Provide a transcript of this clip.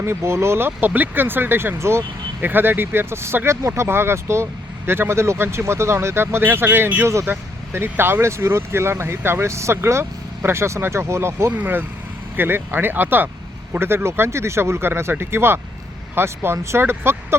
आम्ही बोलवलं public consultation, जो एखाद्या DPRचा सगळ्यात मोठा भाग असतो, ज्याच्यामध्ये लोकांची मतं जाणून, त्यातमध्ये ह्या सगळ्या NGOज होत्या. त्यांनी त्यावेळेस विरोध केला नाही. त्यावेळेस सगळं प्रशासनाच्या होला होम मिळत केले आणि आता कुठेतरी लोकांची दिशाभूल करण्यासाठी किंवा हा स्पॉन्सर्ड फक्त.